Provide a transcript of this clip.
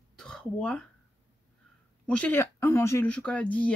3. Mon chéri a mangé le chocolat d'hier.